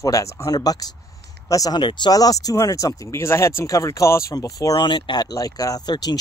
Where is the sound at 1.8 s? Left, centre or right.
Left.